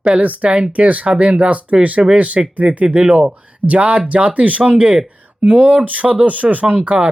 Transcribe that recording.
প্যালেস্টাইনকে স্বাধীন রাষ্ট্র হিসেবে স্বীকৃতি দিল, যা জাতিসংঘের মোট সদস্য সংখ্যার